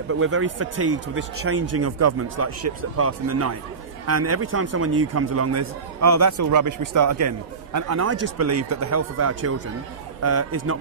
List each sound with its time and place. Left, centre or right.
0.1 s a man's voice: right